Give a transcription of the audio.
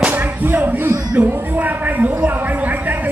ไวเที่ยวนี้ดูที่ว่าไม่รู้ว่าไวไวได้